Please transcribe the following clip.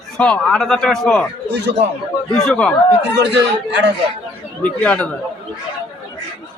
শ 8,000 টাকা শ। 200 কম। 200 কম। বিক্রি করেছে 8,000। বিক্রি 8,000।